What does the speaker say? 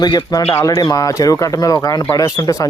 ఎందుకు చెప్తున్నానంటే ఆల్రెడీ మా చెరువు కట్ట మీద ఒక ఆయన పడేస్తుంటే.